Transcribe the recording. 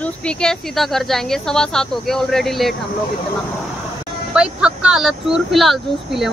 Juice P के सीधा घर जाएंगे, 7:15 हो गए ऑलरेडी, लेट हम लोग इतना। भाई थक्का हालत चूर, फिलहाल जूस पी ले।